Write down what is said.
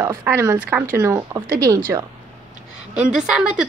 Of animals come to know of the danger. In December